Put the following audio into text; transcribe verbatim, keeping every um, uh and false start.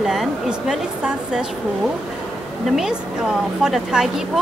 Thailand is very successful. The means uh, for the Thai people.